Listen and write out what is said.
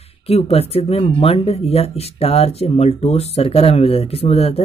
की उपस्थिति में मंड या स्टार्च मल्टोज शर्करा में बदल जाता है। किसमें बदल जाता है?